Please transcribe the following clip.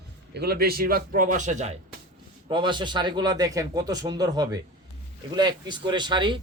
এগুলো বেশিরভাগ প্রবাসে যায়। প্রবাসের শাড়িগুলো দেখেন কত সুন্দর হবে। এগুলো এক পিস করে শাড়ি।